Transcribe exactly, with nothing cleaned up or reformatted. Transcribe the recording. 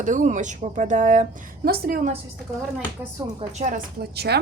Дивимося, що попадає. На столі у нас ось така гарненька сумка через плече.